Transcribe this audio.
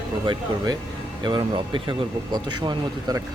Provide করবে। এবার আমরা অপেক্ষা করব কত সময়ের মধ্যে তারা।